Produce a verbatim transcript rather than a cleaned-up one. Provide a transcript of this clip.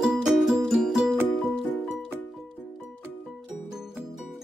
(no speech)